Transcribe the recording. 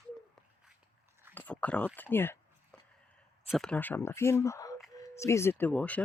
Dwukrotnie. Zapraszam na film z wizyty łosia.